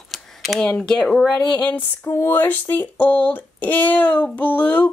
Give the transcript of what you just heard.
And get ready and squish the old, ew, blue